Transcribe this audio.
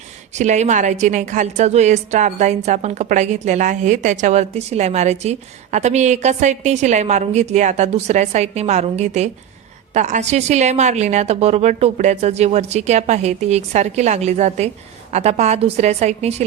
शिलाई मारायची नाही. खालचा जो एक्स्ट्रा अर्धा इंच आपण कपडा घेतलेला आहे त्याच्यावरती शिलाई मारायची. आता मी एका साईडनी शिलाई मारून घेतली, आता दुसऱ्या साईडनी मारून घेते. तर अशी शिलाई मारली ना तर बरोबर टोपड्याचं जे वरची कॅप आहे ती एकसारखी लागली जाते. आता पहा, दुसऱ्या साईडनी शिलाई.